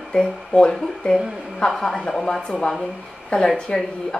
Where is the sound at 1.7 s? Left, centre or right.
Centre.